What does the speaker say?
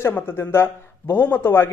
ಮತದಿಂದ ಬಹುಮತವಾಗಿ.